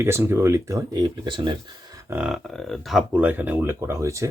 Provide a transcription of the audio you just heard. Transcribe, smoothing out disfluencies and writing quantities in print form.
Application কীভাবে লিখতে হয়, এই অ্যাপ্লিকেশনের ধাপগুলো এখানে উল্লেখ করা হয়েছে।